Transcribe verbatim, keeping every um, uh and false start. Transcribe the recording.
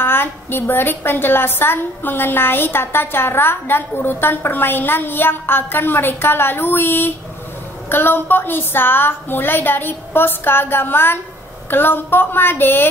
Diberi penjelasan mengenai tata cara dan urutan permainan yang akan mereka lalui. Kelompok Nisa mulai dari pos keagamaan, kelompok Made.